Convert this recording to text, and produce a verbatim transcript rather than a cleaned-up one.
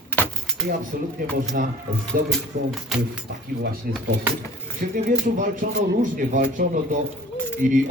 I absolutnie można zdobyć punkt w taki właśnie sposób. W średniowieczu walczono różnie, walczono do i.